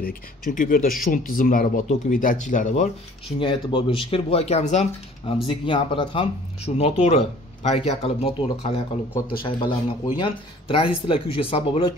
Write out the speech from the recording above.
Chunki bu yerda shunt tizimlari bor, tokovый datchiklari bor. Shunga e'tibor berish kerak. Bu akamiz ham bizga kelgan apparat ham shu noto'g'ri payka qilib, noto'g'ri qalay qilib, katta shaybalarni qo'ygan. Tranzistorlar kuyishiga sabab bo'ladi.